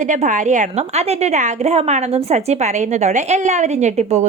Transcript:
ഭാര്യയാണെന്നും അതെന്റെ ഒരു ആഗ്രഹമാണെന്നും സച്ചി പറയുന്നതോടെ എല്ലാവരും ഞെട്ടിപ്പോകുന്നു.